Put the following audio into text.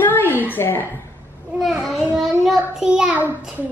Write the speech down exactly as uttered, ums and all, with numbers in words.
Can I eat it? No, you're not allowed to.